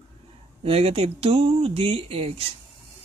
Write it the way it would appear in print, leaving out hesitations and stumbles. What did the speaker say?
Negative 2 dx.